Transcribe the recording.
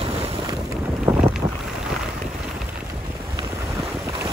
(no speech)